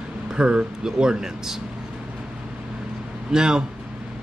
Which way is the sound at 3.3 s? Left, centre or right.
Centre.